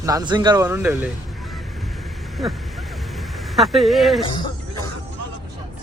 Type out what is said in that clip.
Dancing car बनवून ठेवले. अरे.